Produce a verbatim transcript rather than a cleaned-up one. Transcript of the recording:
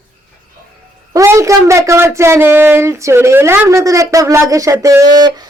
Welcome back our channel. চলে এলাম নতুন একটা ব্লগের সাথে।